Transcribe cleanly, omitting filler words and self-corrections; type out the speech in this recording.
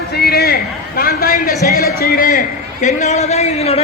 செய்கிறேன், நான் தான் இந்த செயலை செய்கிறேன், என்னாலதான் இது.